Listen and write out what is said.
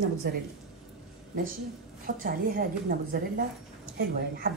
موتزاريلا، ماشي، تحطي عليها جبنه موتزاريلا حلوة يعني حبه.